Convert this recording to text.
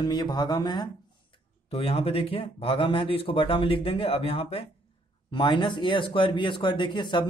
में ये भागा में है तो यहाँ पे देखिए भागा में है तो इसको बटा में लिख देंगे। अब यहाँ पे minus a square b square देखिए सब।